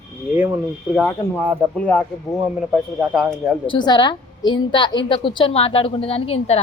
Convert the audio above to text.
ఏమో నువ్వు ఇప్పుడు కాక నువ్వు ఆ డబ్బులు కాక భూమి అమ్మిన పైసలు కాక ఆగం చేయాలి చెప్తా. చూసారా, ఇంత ఇంత కూర్చొని మాట్లాడుకునే దానికి ఇంత.